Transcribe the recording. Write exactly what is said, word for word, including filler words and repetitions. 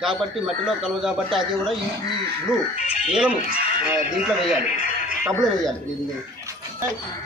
కాబట్టి మట్టిలో కలువు కాబట్టి అది కూడా ఈ ఈ బ్లూ నీలము దీంట్లో వేయాలి, టబ్లో వేయాలి. దీన్ని.